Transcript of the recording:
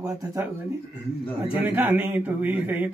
Kua tatsa'a ni. Vachi ni ka'an ni tuvi.